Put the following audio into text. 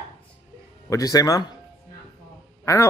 What'd you say, Mom? It's not full. I know.